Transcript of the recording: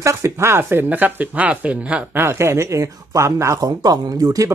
สัก15เซนนะครับ15เซนฮะแค่นี้เองความหนาของกล่องอยู่ที่